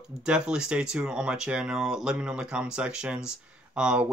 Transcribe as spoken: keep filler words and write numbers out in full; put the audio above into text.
Definitely stay tuned on my channel. Let me know in the comment sections uh,